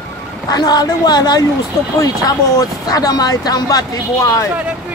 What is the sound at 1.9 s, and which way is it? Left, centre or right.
Speech, left.